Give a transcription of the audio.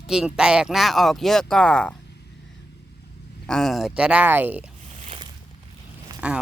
กิ่งแตกนะออกเยอะก็ จะได้